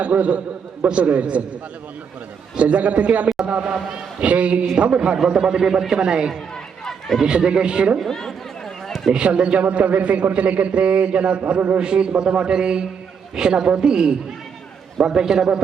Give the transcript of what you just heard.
বসে রয়েছে। সে জায়গা থেকে আমি সেই ধামইরহাট বলতে পারবে বর্তমানে এটি সুযোগ এসেছিল। নিঃসন্দেহে চমৎকার রেফারিং করছেন এক্ষেত্রে জনাব হারুন রশিদ, মধ্যমাঠের এই সেনাপতি। বল পেয়েছেন।